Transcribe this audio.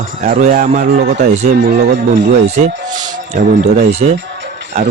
আৰু এয়া আমাৰ লগত আহিছে, মোৰ লগত বন্ধু আহিছে, বন্ধু এটা আহিছে। আৰু।